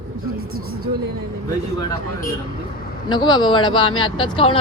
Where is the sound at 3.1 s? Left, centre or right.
Centre.